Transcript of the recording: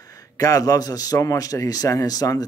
God loves us so much that he sent his son to